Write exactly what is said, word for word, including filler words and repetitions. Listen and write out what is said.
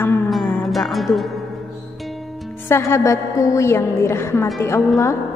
Amma ba'du. Sahabatku yang dirahmati Allah,